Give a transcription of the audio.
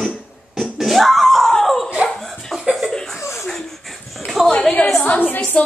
No! Come on, I got a song here.